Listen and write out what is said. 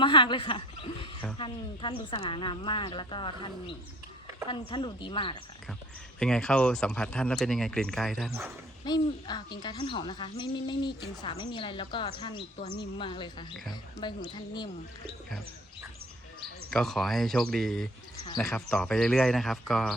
มากเลยค่ะ ครับ ท่านดูสง่างามมาก แล้วก็ท่านดูดีมากอะค่ะ ครับ เป็นไงเข้าสัมผัสท่านแล้วเป็นยังไงกลิ่นกายท่าน ไม่กลิ่นกายท่านหอมนะคะ ไม่มีกลิ่นสาบไม่มีอะไร แล้วก็ท่านตัวนิ่มมากเลยค่ะ ครับ ใบหูท่านนิ่ม ครับ ก็ขอให้โชคดี ค่ะ นะครับ ต่อไปเรื่อยๆนะครับ ก็